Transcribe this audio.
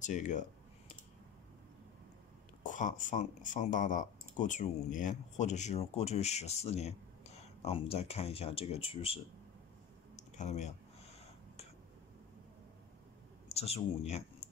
这个放大到过去5年，或者是过去14年，那我们再看一下这个趋势，看到没有？这是5年。